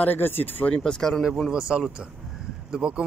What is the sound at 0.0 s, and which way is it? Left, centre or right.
Speech, left.